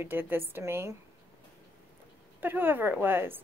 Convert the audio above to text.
Did this to me. But whoever it was,